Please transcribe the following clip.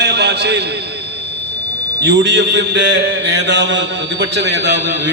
ഭാഷയിൽ UDFന്റെ നേതാവ്, പ്രതിപക്ഷ നേതാവ്.